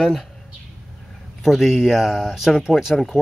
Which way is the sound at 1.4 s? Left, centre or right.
Centre.